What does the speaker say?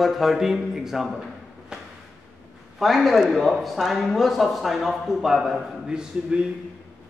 13 example. Find the value of sine inverse of sine of 2 pi by. This should be.